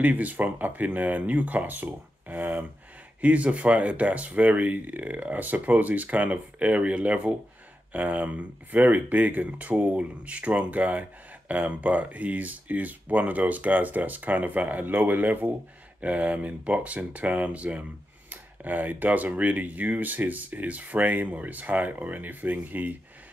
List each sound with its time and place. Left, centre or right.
0.0 s speech: right